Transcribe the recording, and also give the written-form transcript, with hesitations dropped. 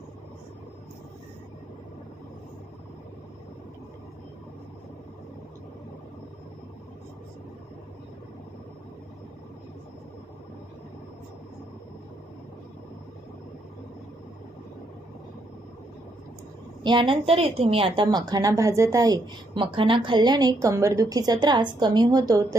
यानंतर येथे मी आता मखाना भाजत आहे. मखाना खाल्ल्याने कंबरदुखीचा त्रास कमी होतो.